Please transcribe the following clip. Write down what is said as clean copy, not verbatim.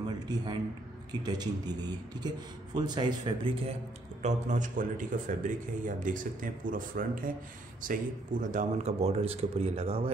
Multi hand की touching दी गई है, ठीक है। Full size fabric है, top notch quality का फैब्रिक है, ये आप देख सकते हैं। पूरा फ्रंट है, सही है, पूरा दामन का बॉर्डर इसके ऊपर ये लगा हुआ है।